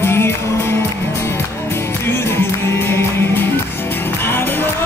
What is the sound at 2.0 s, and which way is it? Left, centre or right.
Music, left.